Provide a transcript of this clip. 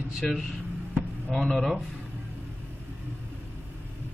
Feature on or off.